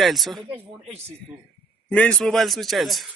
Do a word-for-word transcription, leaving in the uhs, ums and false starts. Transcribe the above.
चल सो। Menace mobiles मज चल।